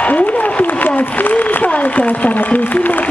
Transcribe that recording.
Una pista sin faltas para Cristina.